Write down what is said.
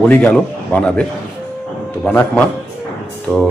বলি গেল বানাবে, তো বানাক মা। তো।